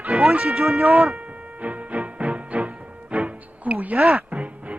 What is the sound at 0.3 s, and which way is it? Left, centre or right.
Speech, centre.